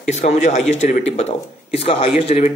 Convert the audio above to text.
इसका मुझे highest derivative बताओ। इसका हाईएस्ट डेरिवेटिव।